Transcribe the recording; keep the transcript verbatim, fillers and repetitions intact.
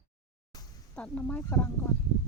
ตัดหน่อไม้ฝรั่งก่อน